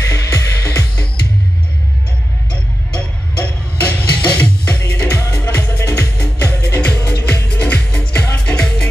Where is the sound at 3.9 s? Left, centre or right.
Centre.